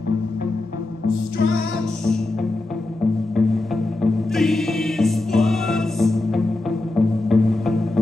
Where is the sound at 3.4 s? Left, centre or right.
Centre.